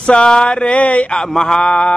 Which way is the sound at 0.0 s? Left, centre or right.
Left.